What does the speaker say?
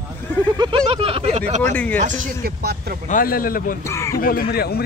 Recording है। हास्य के पात्र बन। हाँ, ले, ले, ले, बोल। तू बोल, उमरिया, उमरिया।